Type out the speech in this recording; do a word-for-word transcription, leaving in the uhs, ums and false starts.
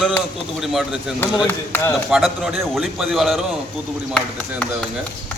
தூத்துக்குடி மாவட்டத்தை சேர்ந்தவர். இந்த படத்தினுடைய ஒளிப்பதிவாளரும் தூத்துக்குடி மாவட்டத்தை சேர்ந்தவங்க.